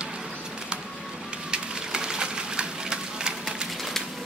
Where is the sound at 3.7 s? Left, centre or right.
Centre.